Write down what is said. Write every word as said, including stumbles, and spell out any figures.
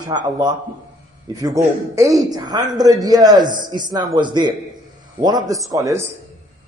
Allah, if you go eight hundred years, Islam was there. One of the scholars,